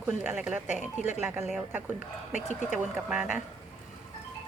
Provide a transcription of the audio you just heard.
คุณหรืออะไรก็แล้วแต่ที่เลิกลากันแล้ว ถ้าคุณไม่คิดที่จะวนกลับมานะ